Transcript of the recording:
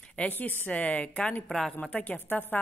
Έχεις κάνει πράγματα και αυτά θα